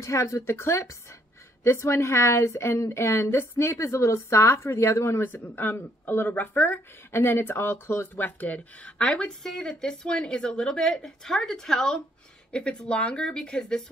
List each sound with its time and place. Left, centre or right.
0.0 s speech: left
5.3 s speech: left
7.1 s speech: left
8.2 s speech: left
9.0 s speech: centre